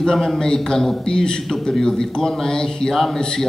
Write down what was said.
Είδαμε με ικανοποίηση το περιοδικό να έχει άμεση